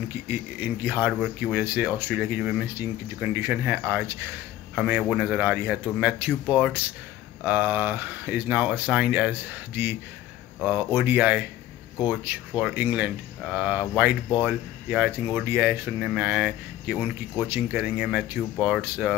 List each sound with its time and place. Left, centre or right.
0.1 s speech: right
4.7 s speech: centre
7.4 s speech: right